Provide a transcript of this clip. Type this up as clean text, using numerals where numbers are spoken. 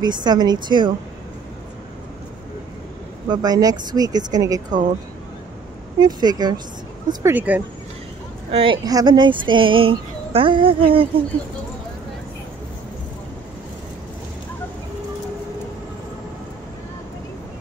Be 72. But by next week it's going to get cold. It figures. It's pretty good. All right, have a nice day. Bye.